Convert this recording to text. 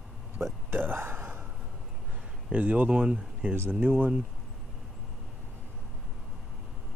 But here's the old one, here's the new one.